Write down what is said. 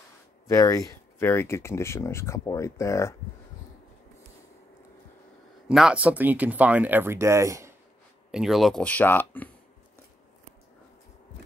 Very, very good condition. There's a couple right there. Not something you can find every day in your local shop.